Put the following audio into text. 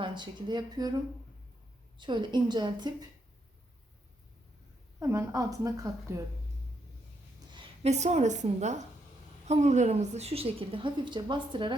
Aynı şekilde yapıyorum. Şöyle inceltip hemen altına katlıyorum. Ve sonrasında hamurlarımızı şu şekilde hafifçe bastırarak